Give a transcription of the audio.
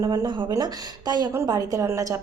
বান্না হবে না, তাই এখন বাড়িতে রান্না চাপা।